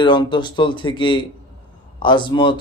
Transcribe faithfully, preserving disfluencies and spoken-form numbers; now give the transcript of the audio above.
অন্তঃস্থল থেকে আজমত।